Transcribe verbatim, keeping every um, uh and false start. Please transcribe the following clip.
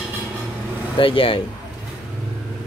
Tay dài.